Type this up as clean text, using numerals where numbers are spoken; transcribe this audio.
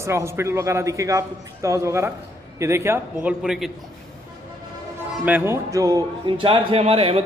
Hospital वगैरह दिखेगा आपको, वगैरह। ये देखिए आप, मुगलपुरे के मैं हूँ, जो इंचार्ज है हमारे अहमद।